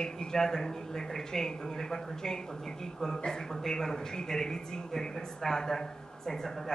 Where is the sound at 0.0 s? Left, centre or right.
Left.